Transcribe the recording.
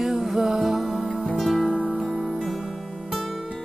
Up.